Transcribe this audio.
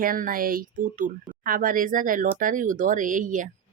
খেলনা, এই পুতুল। আবার এ জায়গায় লটারিও ধরে এইয়া।